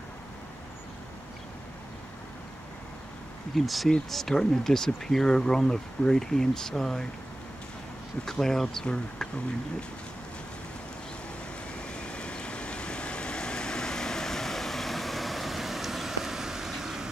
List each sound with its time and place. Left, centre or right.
3.5 s speech: centre
8.3 s speech: centre
11.9 s vehicle: left; by 17.1 s centre